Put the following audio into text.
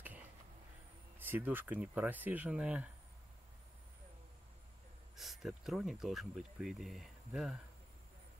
Сидушка не просиженная. Стептроник должен быть, по идее, да.